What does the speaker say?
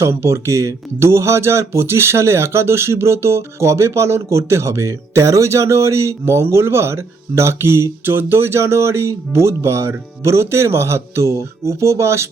সম্পর্কে। 2025 সালে একাদশী ব্রত কবে পালন করতে হবে? 13ই জানুয়ারি মঙ্গলবার নাকি 14ই জানুয়ারি বুধবার? ব্রতের মাহাত্ম্য, উপবাস।